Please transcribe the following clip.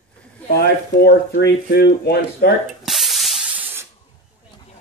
5, 4, 3, 2, 1, start.